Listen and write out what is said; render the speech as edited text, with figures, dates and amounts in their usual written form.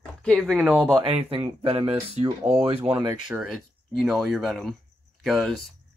Key thing to know about anything venomous, you always want to make sure it's, you know, your venom, because